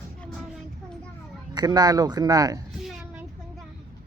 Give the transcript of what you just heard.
ทำไมมันขึ้นได้ ขึ้นได้ลูกขึ้นได้ ทำไมมันขึ้นได้